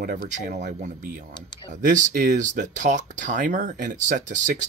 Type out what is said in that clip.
Whatever channel I want to be on. This is the talk timer, and it's set to 60.